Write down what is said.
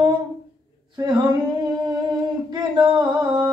से हम किनार।